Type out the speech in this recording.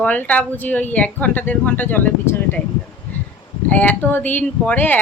জলটা বুঝি ওই 1 ঘন্টা 1.5 ঘন্টা জলের পিছনে টাইম দেবে। এত দিন পরে।